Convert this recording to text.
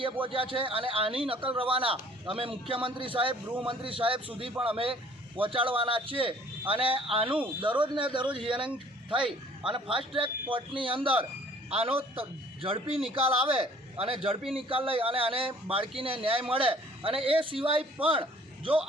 પહોંચ્યા છે અને આની નકલ રવાના અમે મુખ્યમંત્રી સાહેબ, ગૃહમંત્રી સાહેબ સુધી પણ અમે પહોંચાડવાના છીએ. અને આનું દરરોજ ને દરરોજ હિયરિંગ થઈ અને ફાસ્ટ ટ્રેક કોર્ટની અંદર આનો ઝડપી નિકાલ આવે અને ઝડપી નિકાલ લઈ અને આને બાળકીને ન્યાય મળે. અને એ સિવાય પણ જો.